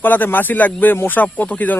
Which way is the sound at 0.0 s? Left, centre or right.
Left.